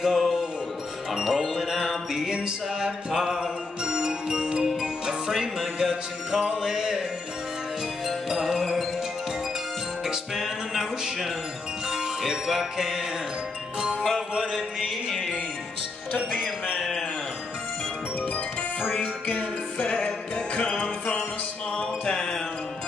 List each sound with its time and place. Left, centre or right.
0.0 s music: centre
8.1 s music: centre
10.0 s music: centre
14.0 s music: centre
15.0 s music: centre
18.2 s music: left
19.9 s music: left